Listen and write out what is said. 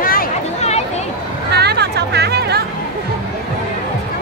Thứ hai gì? Phá bọn cháu phá hết rồi đó.